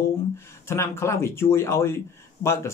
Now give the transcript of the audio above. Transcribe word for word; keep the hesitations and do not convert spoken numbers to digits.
ម ថ្នាំខ្លះវាជួយឲ្យបើក។